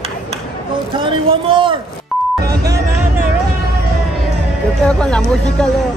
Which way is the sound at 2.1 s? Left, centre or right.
Centre.